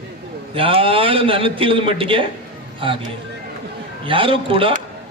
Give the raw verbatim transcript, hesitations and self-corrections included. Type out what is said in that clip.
ಯಾರು ನನ್ನ ತಿಳಿದ ಮಟ್ಟಿಗೆ ಆಗಲಿಲ್ಲ ಯಾರು ಕೂಡ.